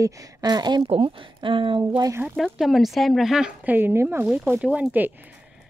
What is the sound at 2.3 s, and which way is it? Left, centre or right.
Speech, centre.